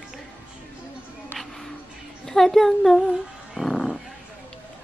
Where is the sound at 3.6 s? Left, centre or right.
Left.